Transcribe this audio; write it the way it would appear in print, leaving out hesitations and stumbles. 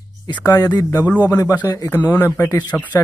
इसका यदि W अपने पास एक non empty subset.